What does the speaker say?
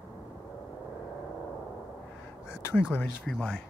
That twinkling may just be my